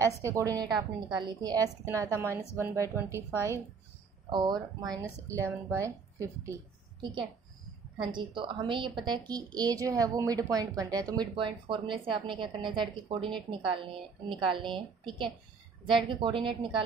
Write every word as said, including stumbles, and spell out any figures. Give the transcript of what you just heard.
S के coordinate आपने निकाली थी। एस कितना आया था? Minus one by twenty five और minus eleven by fifty, ठीक है। हाँ जी, तो हमें ये पता है कि ए जो है वो मिड पॉइंट बन रहा है, तो मिड पॉइंट फॉर्मूले से आपने क्या करना है, जेड के कोऑर्डिनेट निकालने हैं निकालने हैं ठीक है। जेड के कोऑर्डिनेट निकाल।